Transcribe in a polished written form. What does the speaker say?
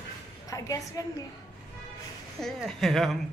Phah guess biang ni.